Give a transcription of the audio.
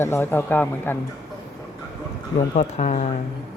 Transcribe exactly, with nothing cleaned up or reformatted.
ร้อยเก้าเก้าเหมือนกัน หลวงพ่อทา